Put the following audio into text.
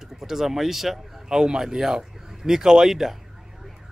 Kupoteza maisha au mali yao ni kawaida.